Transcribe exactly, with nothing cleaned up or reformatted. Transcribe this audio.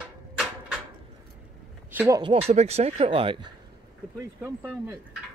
So what's, what's the big secret like? The police compound, mate.